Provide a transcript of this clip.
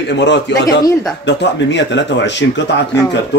الإماراتي. ده جميل ده. ده طقم 123 قطعه، 2 كرتون.